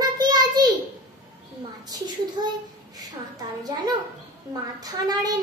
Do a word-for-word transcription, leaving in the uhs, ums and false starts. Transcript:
নাকি আজি? মাছি শুধোয় সাঁতার জানো, মাথা নাড়ে।